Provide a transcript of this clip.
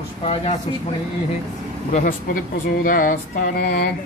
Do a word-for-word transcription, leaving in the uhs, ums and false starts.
పుష్పాయా సుష్మణీః Brihaspati ప్రసూదాస్థానో.